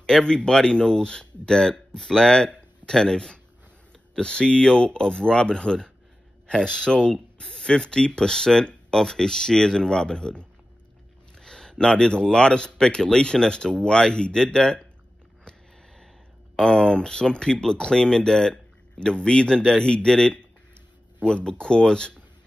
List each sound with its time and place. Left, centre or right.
0.0 s speech: centre
16.6 s speech: left
18.5 s speech: left